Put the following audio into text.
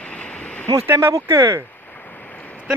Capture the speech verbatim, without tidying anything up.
Mu standby buka.